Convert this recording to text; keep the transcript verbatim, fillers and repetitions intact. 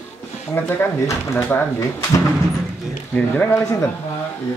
Pengecekan nggih, pendataan nggih. Nggih, jenengan kalih sinten?